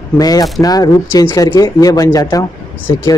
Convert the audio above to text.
मैं अपना रूप चेंज करके ये बन जाता हूँ सिक्योर।